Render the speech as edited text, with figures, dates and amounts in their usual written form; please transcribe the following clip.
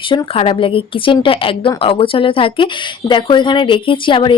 ভীষণ খারাপ লাগে, কিচেনটা একদম অগোছালো থাকে। দেখো এখানে রেখেছি, আবার।